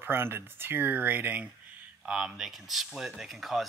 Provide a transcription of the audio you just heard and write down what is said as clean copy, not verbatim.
Prone to deteriorating. They can split, they can cause